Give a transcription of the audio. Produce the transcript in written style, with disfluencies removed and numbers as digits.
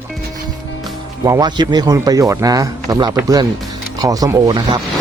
หวังว่าคลิปนี้คงมีประโยชน์นะสำหรับเพื่อนๆคอส้มโอนะครับ